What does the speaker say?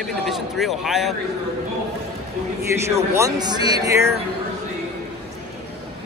Division III Ohio. He is your one seed here.